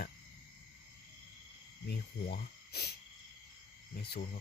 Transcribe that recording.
มีหัว มีศูนย์